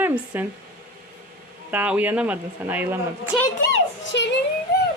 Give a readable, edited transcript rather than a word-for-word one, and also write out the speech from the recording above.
Misin? Daha uyanamadın sen, ayılamadın. Kedi şelinde.